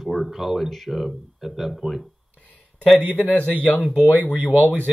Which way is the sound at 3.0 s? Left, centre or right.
Right.